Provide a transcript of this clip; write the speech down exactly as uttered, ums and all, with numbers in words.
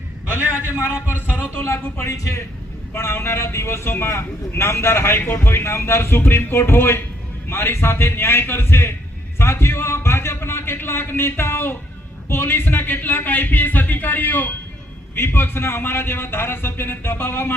ભલે આજે મારા પર શરતો લાગુ પડી છે, પણ આવનારા દિવસોમાં નામદાર હાઈકોર્ટ હોય, નામદાર સુપ્રીમ કોર્ટ હોય, મારી સાથે ન્યાય કરશે. સાથીઓ, આ ભાજપના કેટલાક નેતાઓ, પોલીસના કેટલાક આઈપીએસ અધિકારીઓ વિપક્ષના અમારા જેવા ધારાસભ્યને દબાવવા.